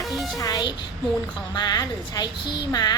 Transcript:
ที่ใช้มูลของม้าหรือใช้ขี้ม้า